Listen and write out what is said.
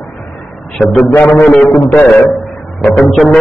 శబ్దజ్ఞానము లేకుంటే ప్రపంచంలో